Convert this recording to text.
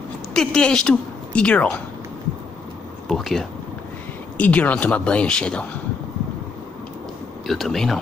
Detesto e-girl. Por quê? E-girl não toma banho, Shadow. Eu também não.